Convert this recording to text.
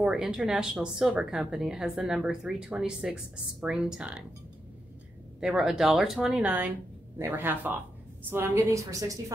International Silver Company. It has the number 326 Springtime. They were $1.29 and they were half off. So when I'm getting these for 65.